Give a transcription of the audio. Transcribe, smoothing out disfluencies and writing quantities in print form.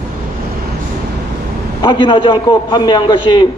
확인하지 않고 판매한 것이.